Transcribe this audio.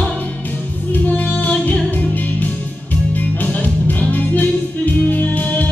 Знаешь, как отпразднуем.